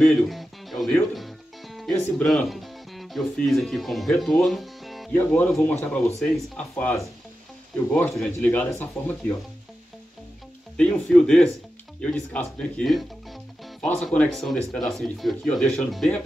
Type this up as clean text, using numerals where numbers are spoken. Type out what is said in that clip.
Vermelho é o neutro. Esse branco que eu fiz aqui como retorno. E agora eu vou mostrar para vocês a fase. Eu gosto, gente, de ligar dessa forma aqui, ó. Tem um fio desse, eu descasco bem aqui. Faço a conexão desse pedacinho de fio aqui, ó, deixando bem